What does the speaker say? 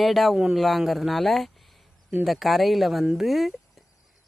மேடாக ஊனலாங்கிறதுனால இந்த கரையில் வந்து.